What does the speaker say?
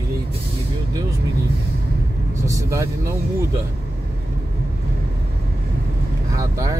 Direita aqui, meu Deus me livre. Essa cidade não muda. Radar.